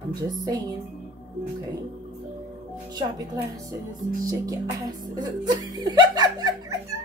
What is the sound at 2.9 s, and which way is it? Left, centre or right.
Speech, centre.